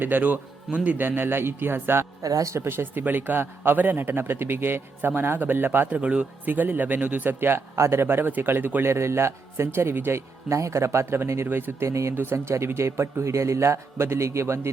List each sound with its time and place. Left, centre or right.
0.0 s a man's voice: right
2.2 s speech: right
2.6 s a man's voice: right
5.9 s a man's voice: right
7.8 s a man's voice: right
8.0 s a man's voice: right
11.9 s speech: right
12.1 s a man's voice: right